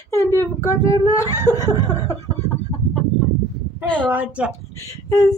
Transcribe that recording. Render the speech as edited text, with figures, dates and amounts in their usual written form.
And you've gotten Hey, wacha.